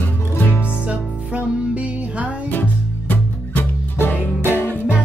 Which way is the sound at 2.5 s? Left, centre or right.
Left.